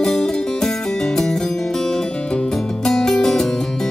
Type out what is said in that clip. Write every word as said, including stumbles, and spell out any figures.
(no speech)